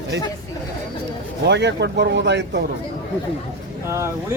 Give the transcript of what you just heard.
ಹೋಗೇ ಕೊಟ್ಟು ಬರ್ಬೋದಾಗಿತ್ತು ಅವರು. ಉಳಿ.